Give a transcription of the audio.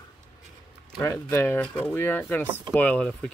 Right there, but we aren't going to spoil it if we